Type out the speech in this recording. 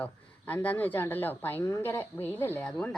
എന്താണെന്ന് വെച്ചാൽ ഉണ്ടല്ലോ, ഭയങ്കര വെയിലല്ലേ, അതുകൊണ്ടാണ്.